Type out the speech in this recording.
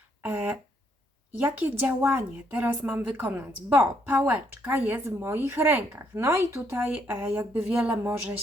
Jakie działanie teraz mam wykonać? Bo pałeczka jest w moich rękach. No i tutaj jakby wiele może